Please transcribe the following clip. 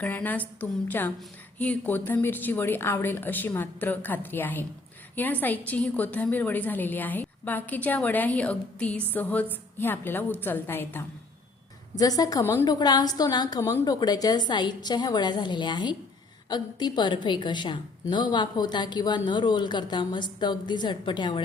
सगळ्यांनाच तुमच्या ही कोथिंबीरची वडी आवडेल अशी मात्र खात्री आहे. या साईजची ही कोथिंबीर वडी झालेली आहे. बाकीच्या वड्याही अगदी सहज हे आपल्याला उचलता येतात. जसा खमंग ढोकळा असतो ना, खमंग ढोकळ्याच्या साईजच्या ह्या वड्या झालेल्या आहे. अगदी परफेक्ट अशा, न वाफवता किंवा न रोल करता मस्त अगदी झटपट ह्या वड्या.